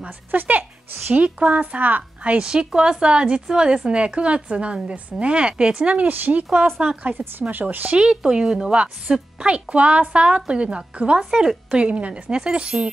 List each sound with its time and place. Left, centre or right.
0.3 s a woman's voice: right
1.2 s a woman's voice: right
2.4 s a woman's voice: centre
6.0 s a woman's voice: right
8.0 s a woman's voice: centre
11.7 s a woman's voice: right